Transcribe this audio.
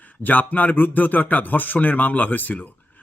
যে আপনার বিরুদ্ধেও তো একটা ধর্ষণের মামলা হয়েছিল।